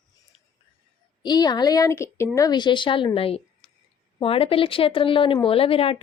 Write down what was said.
ఈ ఆలయానికి ఎన్నో విశేషాలున్నాయి. వాడపల్లి క్షేత్రంలోని మూల విరాట్.